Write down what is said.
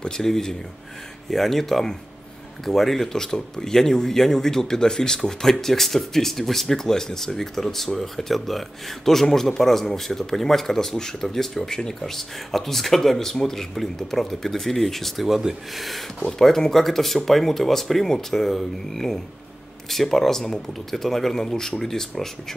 По телевидению. И они там говорили то, что я не увидел педофильского подтекста в песне «Восьмиклассница» Виктора Цоя. Хотя да, тоже можно по-разному все это понимать, когда слушаешь это в детстве, вообще не кажется. А тут с годами смотришь, блин, да правда, педофилия чистой воды. Вот, поэтому как это все поймут и воспримут, ну, все по-разному будут. Это, наверное, лучше у людей спрашивать.